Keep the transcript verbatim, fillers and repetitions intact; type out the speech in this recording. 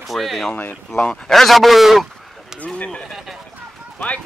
We're the only lone. There's a blue! Mike.